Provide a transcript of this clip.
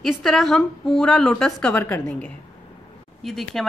इस तरह हम पूरा लोटस कवर कर देंगे। ये देखिए।